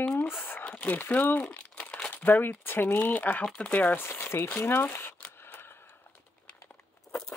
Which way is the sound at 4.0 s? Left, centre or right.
Left.